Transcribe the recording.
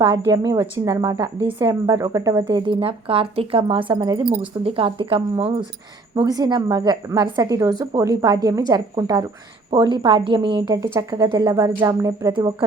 పాడ్యమి వచ్చిందనమాట. డిసెంబర్ 1వ తేదీన కార్తీక మాసం అనేది ముగుస్తుంది. కార్తీక ముగిసిన మరుసటి రోజు పోలీ పాడ్యమి జరుపుకుంటారు. పోలీ పాడ్యమి ఏంటంటే చక్కగా తెల్లవారుజామునే ప్రతి ఒక్కరు.